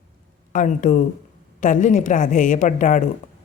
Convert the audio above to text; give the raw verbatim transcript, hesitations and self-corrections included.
అంటూ తల్లిని ప్రాధేయపడ్డాడు.